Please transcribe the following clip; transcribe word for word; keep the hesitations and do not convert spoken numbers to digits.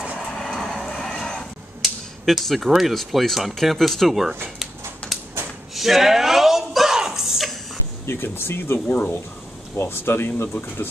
It's the greatest place on campus to work. Shell Box! You can see the world while studying the Book of Disciples.